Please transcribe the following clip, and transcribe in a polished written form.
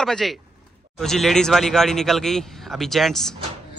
बजे। तो जी लेडीज़ वाली गाड़ी निकल गई, अभी जेंट्स।